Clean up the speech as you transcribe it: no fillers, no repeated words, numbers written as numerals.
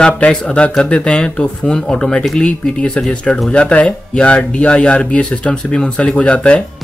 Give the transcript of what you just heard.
आप टैक्स अदा कर देते हैं तो phone automatically PTA से रजिस्टर्ड हो जाता है या DIRBA system से भी मुंसलिक हो जाता है।